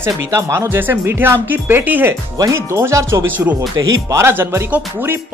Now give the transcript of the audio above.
ऐसे बीता मानो जैसे मीठे आम की पेटी है। वहीं 2024 शुरू होते ही 12 जनवरी को पूरी।